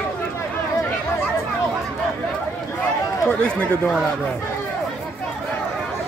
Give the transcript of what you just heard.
What this nigga doing out there?